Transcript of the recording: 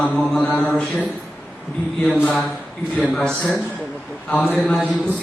Mohammad Anwar Hossain, BPM বা PPM বার sir. আমাদের মাঝে উপস্থিত।